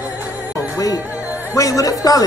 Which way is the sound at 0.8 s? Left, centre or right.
Left.